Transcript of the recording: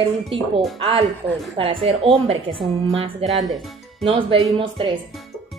Un tipo alto, para ser hombre, que son más grandes. Nos bebimos tres.